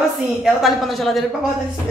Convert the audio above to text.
Assim, ela tá limpando a geladeira pra guardar.